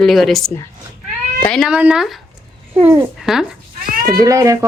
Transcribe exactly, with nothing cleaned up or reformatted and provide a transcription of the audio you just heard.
করিস না, তাই না আমার না? হ্যাঁ, তো বিলাই।